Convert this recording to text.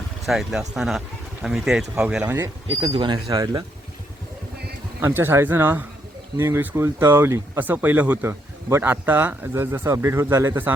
शाळेतलं असताना आम्ही इथे यायचो खाऊ घ्यायला, म्हणजे एकच दुकान आहे शाळेतलं. आमच्या शाळेचं नाव new English school Talawali असं पहिलं होतं, बट आत्ता जसं अपडेट होत झालं तसं.